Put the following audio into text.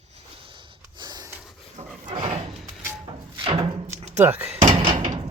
Так.